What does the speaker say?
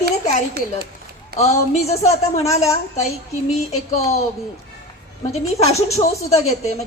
Carry केलं. मी जसं आता म्हणाल्या ताई की मी एक म्हणजे मी फॅशन शो सुद्धा घेते. म्हणजे.